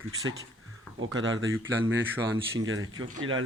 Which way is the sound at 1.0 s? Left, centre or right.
Right.